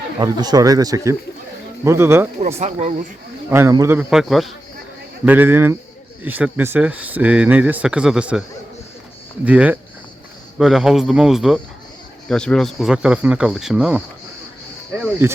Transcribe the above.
Abi dur şu arayı da çekeyim. Burada da Burada park var. Aynen burada bir park var. Belediyenin işletmesi neydi? Sakız Adası diye böyle havuzlu mavuzlu. Gerçi biraz uzak tarafında kaldık şimdi ama.